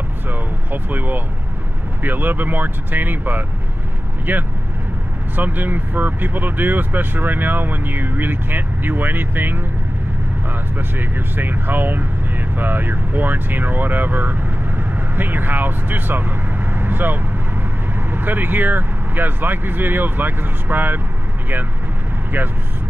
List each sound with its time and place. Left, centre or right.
0.3 s speech: right
10.8 s speech: right